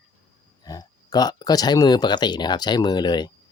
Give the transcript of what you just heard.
นะก็ใช้มือปกตินะครับ ใช้มือเลย